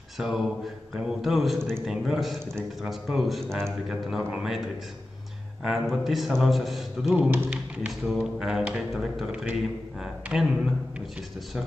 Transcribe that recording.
So remove those, we take the inverse, we take the transpose, and we get the normal matrix. And what this allows us to do is to create a vector 3 n, which is the